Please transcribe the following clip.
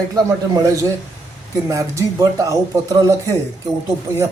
એટલા માટે મળે છે કે નાગજી ભટ્ટ આવો પત્ર લખે કે હું તો અહીંયા.